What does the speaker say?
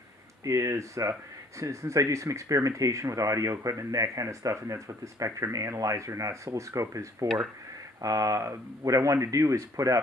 Is since I do some experimentation with audio equipment and that kind of stuff, and that's what the spectrum analyzer and oscilloscope is for, what I wanted to do is put up